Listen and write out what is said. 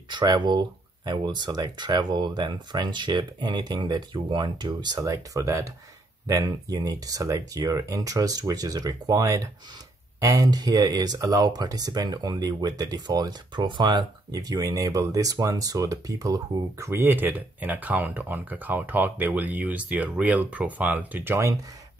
Travel, I will select travel, then friendship, anything that you want to select for that. Then you need to select your interest, which is required. And here is allow participant only with the default profile. If you enable this one, so the people who created an account on KakaoTalk, they will use their real profile to join.